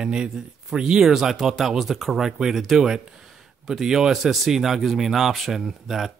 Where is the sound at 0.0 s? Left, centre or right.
Centre.